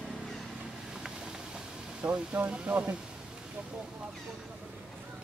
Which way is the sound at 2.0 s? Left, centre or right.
Right.